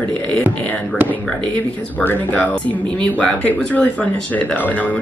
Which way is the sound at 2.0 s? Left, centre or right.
Left.